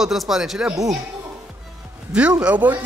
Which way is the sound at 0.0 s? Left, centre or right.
Centre.